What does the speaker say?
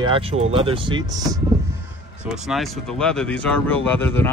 The actual leather seats. So what's nice with the leather, these are real leather, they're not.